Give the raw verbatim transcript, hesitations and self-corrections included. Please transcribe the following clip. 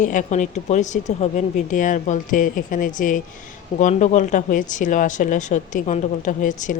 এখন একটু পরিচিত হবেন। বিডিআর বলতে এখানে যে গন্ডগোলটা হয়েছিল, আসলে সত্যি গন্ডগোলটা হয়েছিল।